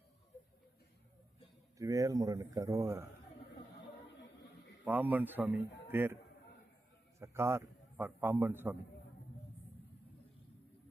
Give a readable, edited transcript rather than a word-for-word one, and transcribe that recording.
வெற்றிவேல் முருகனுக்கு அரோகரா. பாம்பன் சுவாமி தேர், car for Pamban Swami.